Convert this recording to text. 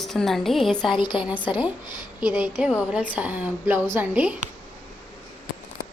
వస్తుందండి ఏ శారీకైనా సరే. ఇదైతే ఓవరాల్ బ్లౌజ్ అండి.